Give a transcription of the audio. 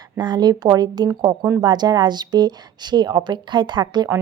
নাহলে পরের দিন কখন বাজার আসবে সেই অপেক্ষায় থাকলে।